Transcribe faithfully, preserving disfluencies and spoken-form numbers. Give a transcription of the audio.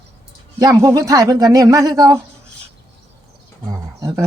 ย้ำโค้งสุดท้ายเพิ่นก็เน้นมาคือเก่า อ่า แล้วก็